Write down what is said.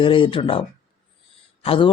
ചെയ്തിട്ടുണ്ടാവും. അതുകൊണ്ട്.